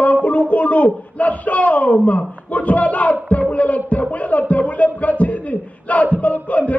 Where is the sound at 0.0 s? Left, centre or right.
Left.